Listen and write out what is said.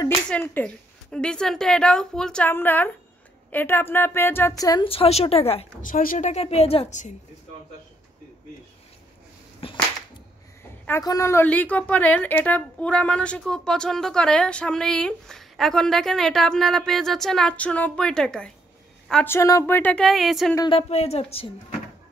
ডিসেন্টের এটাও ফুল চামড়ার, এটা আপনারা পেয়ে যাচ্ছেন 600 টাকায়, 600 টাকায় পেয়ে যাচ্ছেন। এখন হলো লি কপারের, এটা পুরা মানুষে খুব পছন্দ করে সামনেই। এখন দেখেন এটা আপনারা পেয়ে যাচ্ছেন 890 টাকায়, 890 টাকায় এই স্যান্ডেলটা পেয়ে যাচ্ছেন।